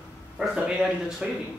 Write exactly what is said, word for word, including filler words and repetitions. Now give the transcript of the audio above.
First, A I did trading.